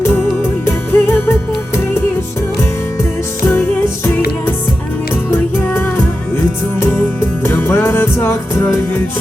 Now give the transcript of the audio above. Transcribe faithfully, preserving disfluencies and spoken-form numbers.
Для тебе так трагічно те, що є чиясь, а не твоя. І тому для мене так трагічно.